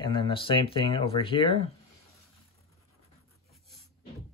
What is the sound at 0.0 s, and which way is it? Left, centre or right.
Speech, left.